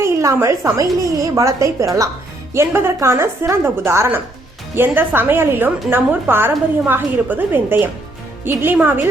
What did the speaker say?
இல்லாமல் சமையலேயே பலத்தை பெறலாம் என்பதற்கான சிறந்த உதாரணம். எந்த சமையலிலும் நம்மூர் பாரம்பரியமாக இருப்பது வெந்தயம். இட்லி மாவில்